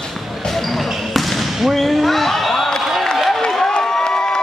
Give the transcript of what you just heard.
We.